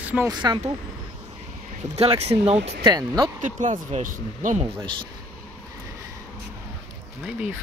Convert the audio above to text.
Small sample for Galaxy Note 10, not the Plus version, normal version. Maybe if